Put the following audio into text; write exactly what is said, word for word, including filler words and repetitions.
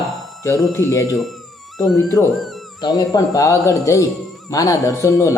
જરૂરથી લેજો. તો મિત્રો, તમે પણ પાવાગઢ જઈ માના દર્શનનો.